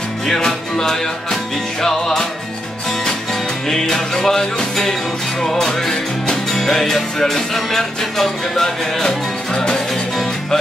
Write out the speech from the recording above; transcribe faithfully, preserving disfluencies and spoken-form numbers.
И родная отвечала: я желаю всей душой, если смерти, то мгновенной.